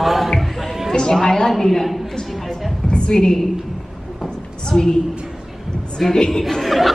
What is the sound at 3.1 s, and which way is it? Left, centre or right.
Speech, left.